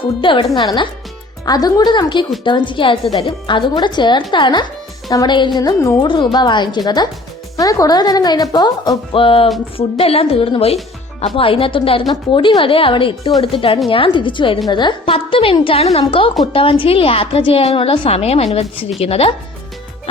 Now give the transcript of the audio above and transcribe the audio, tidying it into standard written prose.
Food എവിടെ നിന്നാണെന്ന്. അതും കൂടെ നമുക്ക് ഈ കുട്ടവഞ്ചിക്കകത്ത് തരും. അതും കൂടെ ചേർത്താണ് നമ്മുടെ കയ്യിൽ നിന്നും 100 രൂപ വാങ്ങിക്കുന്നത്. അങ്ങനെ കുറേ നേരം കഴിഞ്ഞപ്പോൾ ഫുഡെല്ലാം തീർന്നു പോയി. അപ്പോൾ അതിനകത്തുണ്ടായിരുന്ന പൊടി വരെ അവിടെ ഇട്ട് കൊടുത്തിട്ടാണ് ഞാൻ തിരിച്ചു വരുന്നത്. 10 മിനിറ്റാണ് നമുക്ക് കുട്ടവഞ്ചിയിൽ യാത്ര ചെയ്യാനുള്ള സമയം അനുവദിച്ചിരിക്കുന്നത്.